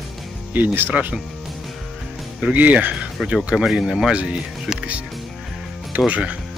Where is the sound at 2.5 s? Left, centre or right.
Right.